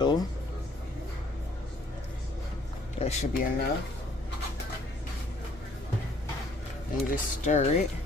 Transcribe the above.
That should be enough. And just stir it.